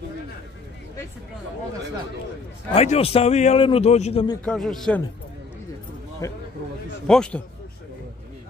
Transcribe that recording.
Ajde, ostavi Jelenu, dođi da mi kažeš cene. Pošto?